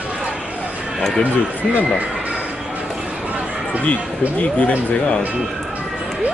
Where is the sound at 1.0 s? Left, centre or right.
Centre.